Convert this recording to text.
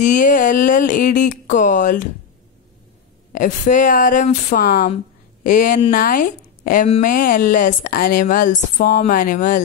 CALLED called, FARM farm, ANIMALS animals, farm animals.